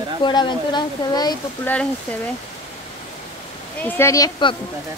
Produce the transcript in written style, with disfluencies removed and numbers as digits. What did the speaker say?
Por Aventuras TV y Populares TV. Y Series Pop.